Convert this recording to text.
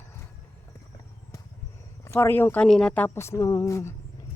4 yung kanina, tapos nung